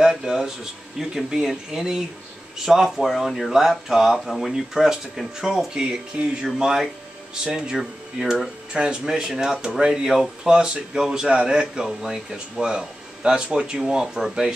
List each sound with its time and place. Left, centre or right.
0.0 s a sound: centre
0.9 s speech: centre
5.8 s speech: right
6.4 s speech: centre